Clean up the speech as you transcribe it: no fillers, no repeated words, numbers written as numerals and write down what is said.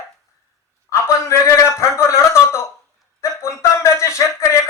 आपण वेगवेगळ्या फ्रंटवर लढत होतो. ते पुणतांब्याचे शेतकरी.